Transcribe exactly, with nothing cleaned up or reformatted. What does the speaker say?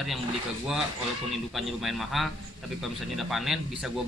Yang beli ke gua walaupun indukannya lumayan mahal, tapi kalau misalnya udah panen bisa gua.